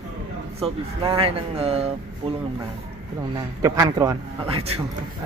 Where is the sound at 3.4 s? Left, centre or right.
Centre.